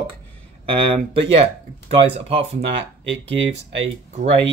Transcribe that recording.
But yeah, guys, apart from that, it gives a great